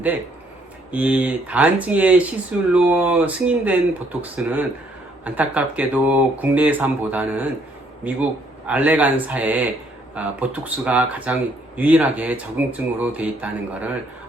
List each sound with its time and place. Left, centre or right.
0.9 s speech: centre